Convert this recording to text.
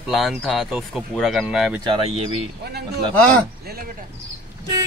Plan था तो उसको पूरा करना है बेचारा, ये भी मतलब। हाँ। ले ले बेटा।